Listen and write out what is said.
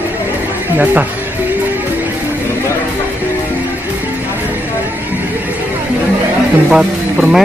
Di atas. Tempat permainan.